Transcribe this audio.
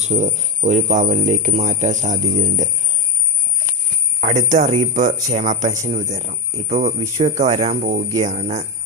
1 പവനിലേക്ക് മാറ്റാൻ സാധ്യതയുണ്ട്. അടുത്ത അറിയിപ്പ് ക്ഷേമ പെൻഷൻ വിതരണം. ഇപ്പോൾ വിഷുവൊക്കെ വരാൻ പോവുകയാണ്.